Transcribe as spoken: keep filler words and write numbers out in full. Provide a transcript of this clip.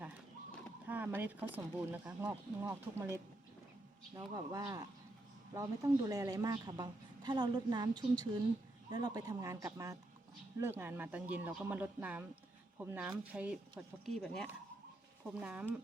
ค่ะ ถ้าเมล็ดเขาสมบูรณ์นะคะ งอกงอกทุกเมล็ด แล้วแบบว่า เราไม่ต้องดูแลอะไรมากค่ะบาง ถ้าเรารดน้ำชุ่มชื้น แล้วเราไปทำงานกลับมา เลิกงานมาตอนเย็นเราก็มารดน้ำพรมน้ำใช้ขวดฟอกกี้แบบเนี้ย พรมน้ำ